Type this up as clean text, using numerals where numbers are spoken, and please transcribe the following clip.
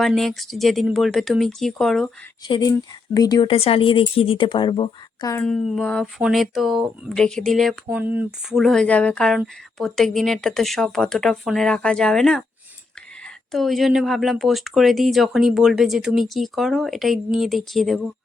Next যেদিন বলবে তুমি কী করো, সেদিন ভিডিওটা চালিয়ে দেখিয়ে দিতে পারবো। কারণ ফোনে তো রেখে দিলে ফোন ফুল হয়ে যাবে, কারণ প্রত্যেক দিনেরটা তো সব অতটা ফোনে রাখা যাবে না। তো ওই জন্যে ভাবলাম পোস্ট করে দিই, যখনই বলবে যে তুমি কী করো, এটাই নিয়ে দেখিয়ে দেবো।